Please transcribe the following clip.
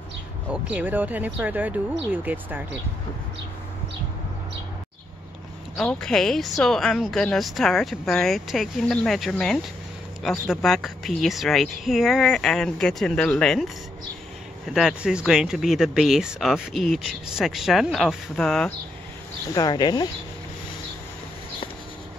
Okay, without any further ado, we'll get started. Okay, so I'm gonna start by taking the measurement of the back piece right here and getting the length that is going to be the base of each section of the garden.